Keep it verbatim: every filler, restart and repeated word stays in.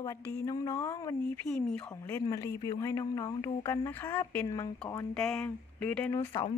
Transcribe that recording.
วัสดีน้องๆ วันนี้พี่มีของเล่นมารีวิวให้น้องๆดูกันนะคะ เป็นมังกรแดง หรือไดโนเสาร์